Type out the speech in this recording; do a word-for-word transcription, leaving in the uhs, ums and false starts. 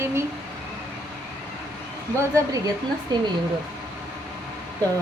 मी बळजबरी घेत नसते मी एवढं. तर.